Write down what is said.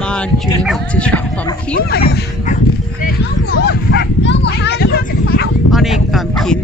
মাঠ জুড়ে হচ্ছে সব পাম্পকিন, অনেক পাম্পকিন।